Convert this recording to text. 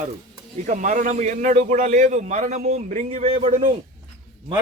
ఇక మరణము ఎన్నడూ కూడా లేదు. మరణము మృంగివేయబడును.